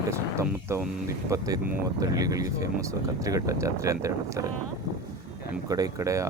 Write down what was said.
ಸುತ್ತಮುತ್ತ ಒಂದು 25-30 ಹಳ್ಳಿಗಳಿಗೆ ಫೇಮಸ್ಸು ಕತ್ರಿಘಟ್ಟ ಜಾತ್ರೆ ಅಂತ ಹೇಳ್ತಾರೆ. ನಮ್ಮ ಕಡೆ ಈ ಕಡೆ.